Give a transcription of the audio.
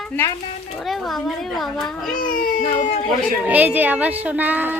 না না না। ওরে বাবা রে বাবা, এই যে আবার সোনা।